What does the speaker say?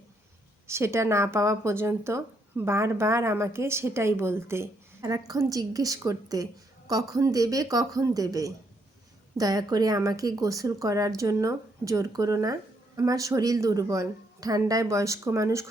সেটা না পাওয়া পর্যন্ত বারবার আমাকে সেটাই বলতে, সারাক্ষণ জিজ্ঞেস করতে, কখন দেবে, কখন দেবে। দয়া করে আমাকে গোসল করার জন্য জোর করো না, আমার শরীর দুর্বল, ঠান্ডায় বয়স্ক মানুষ।